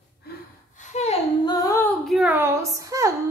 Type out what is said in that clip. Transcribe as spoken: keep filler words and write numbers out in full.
Hello, girls. Hello.